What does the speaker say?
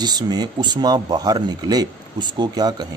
जिसमें उष्मा बाहर निकले उसको क्या कहें?